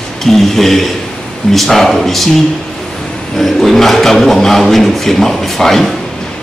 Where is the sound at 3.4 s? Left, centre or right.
Centre.